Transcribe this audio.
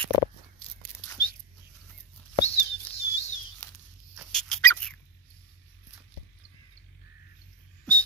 (no speech)